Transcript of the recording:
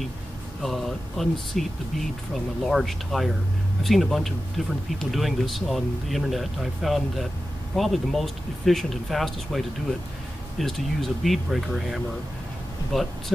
Unseat the bead from a large tire. I've seen a bunch of different people doing this on the internet, and I found that probably the most efficient and fastest way to do it is to use a bead breaker hammer. But